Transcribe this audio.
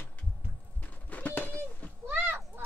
What?